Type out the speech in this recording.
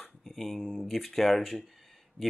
em gift card.